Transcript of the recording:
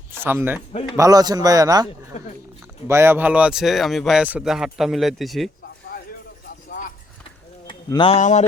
সামনে। ভালো আছেন ভাইয়া? না ভাইয়া ভালো আছে। আমি ভাইয়ার সাথে হাতটা মিলাইতেছি না আমার।